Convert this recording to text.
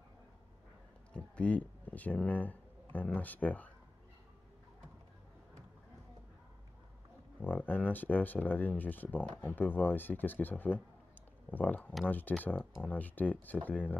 Et puis, je mets un HR. Voilà, un HR, c'est la ligne juste. Bon, on peut voir ici qu'est-ce que ça fait. Voilà, on a ajouté ça, on a ajouté cette ligne-là.